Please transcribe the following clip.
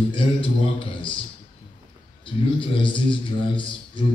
Health workers to utilize these drugs.